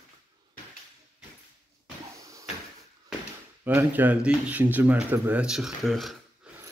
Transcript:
Və gəldik ikinci mərtəbəyə çıxdıq.